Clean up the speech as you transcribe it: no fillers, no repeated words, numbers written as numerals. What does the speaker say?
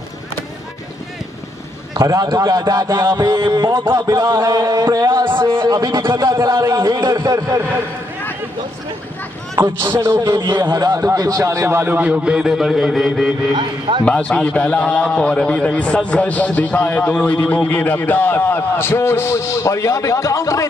हरातू का अटैक यहाँ पे मौका मिला है, प्रयास से अभी भी खतरा चला रही हेडर। कुछ क्षणों के लिए हरातू के चाहने वालों की उम्मीदें बढ़ गई थी। मैच की पहला हाफ और अभी तक संघर्ष दिखा है दोनों ही टीमों की रफ्तार, जोश और यहाँ पे काउंटर।